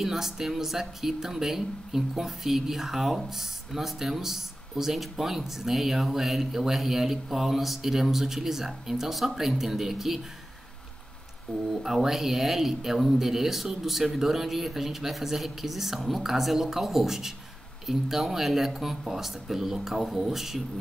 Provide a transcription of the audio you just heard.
Nós temos aqui também em config routes, nós temos os endpoints, né, e a URL qual nós iremos utilizar. Então, só para entender aqui, a URL é o endereço do servidor onde a gente vai fazer a requisição. No caso é localhost. Então, ela é composta pelo localhost, o